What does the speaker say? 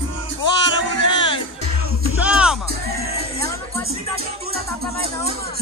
Bora, mulher! Chama! Ela não pode ficar sem cantar pra nós não, mano.